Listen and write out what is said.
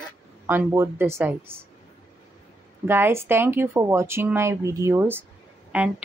on both the sides. Guys, thank you for watching my videos and